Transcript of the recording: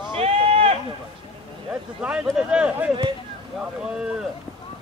Jetzt ist Line bitte! Jawohl!